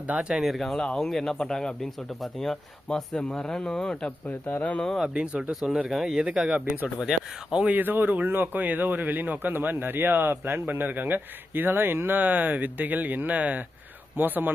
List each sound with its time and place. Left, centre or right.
0.1 s speech: centre
0.4 s speech: centre
4.3 s speech: left
5.0 s speech: centre
7.7 s a man's voice: right